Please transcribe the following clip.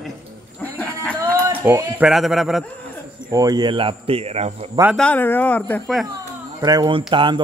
El ganador. Oh, espérate, espérate, espérate. Oye, la piedra. Va, dale, mejor después. Preguntando.